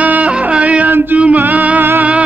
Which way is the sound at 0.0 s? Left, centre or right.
Right.